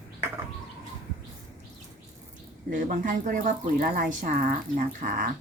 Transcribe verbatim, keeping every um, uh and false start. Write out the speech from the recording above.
หรือบางท่านก็เรียกว่าปุ๋ยละลายช้านะคะ